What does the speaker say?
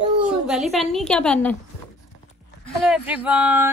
शू valley पहननी है, क्या पहनना है? Hello everyone.